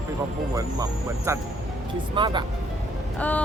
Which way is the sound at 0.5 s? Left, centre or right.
Centre.